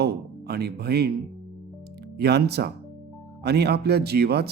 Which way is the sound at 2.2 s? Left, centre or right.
Right.